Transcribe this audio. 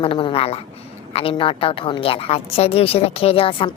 म्हणून आला आणि not out होऊन गेला. आजच्या दिवशीचा खेळ जेव्हा संपला.